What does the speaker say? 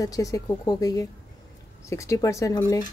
अच्छे से कुक हो गई है। 60% हमने।